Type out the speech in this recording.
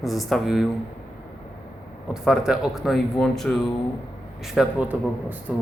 Zostawił otwarte okno i włączył światło, to po prostu.